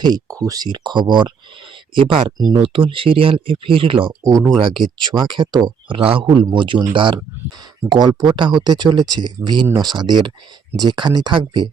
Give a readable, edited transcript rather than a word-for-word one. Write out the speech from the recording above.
খুশির খবর। এবার নতুন সিরিয়াল এ ফিরল অনুরাগের ছোঁয়া খ্যাত রাহুল মজুমদার। গল্পটা হতে চলেছে ভিন্ন স্বাদের, যেখানে থাকবে।